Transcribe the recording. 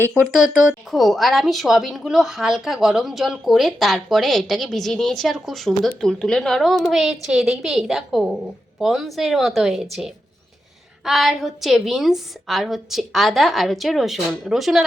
করতে হতো। দেখো, আর আমি সয়াবিনগুলো হালকা গরম জল করে তারপরে এটাকে ভিজিয়ে নিয়েছি, আর খুব সুন্দর তুলতুলে নরম হয়েছে, দেখবে এই দেখো পন্সের মতো হয়েছে। আর হচ্ছে বিনস, আর হচ্ছে আদা, আর হচ্ছে রসুন। রসুন আর